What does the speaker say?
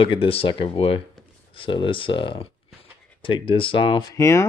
Look at this sucker boy. So let's take this off here.